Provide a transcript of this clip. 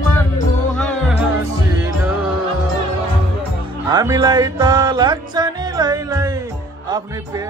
मुहार हँसिलो, हामीलाई त लाग्छ नि लै लै आफ्नै।